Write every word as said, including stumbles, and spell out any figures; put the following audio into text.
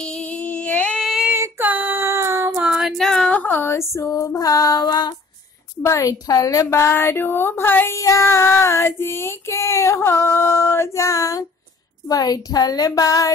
ये कामन हो सुभावा, बैठल बारू भैया जी के हो जा, बैठल बारू।